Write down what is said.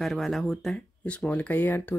वाला होता है। स्मॉल का ये अर्थ।